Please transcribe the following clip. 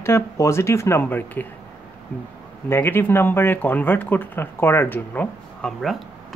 একটা positive নাম্বারকে negative নাম্বারে convert করার জন্য আমরা